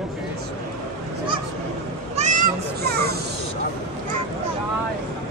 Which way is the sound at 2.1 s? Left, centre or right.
Right.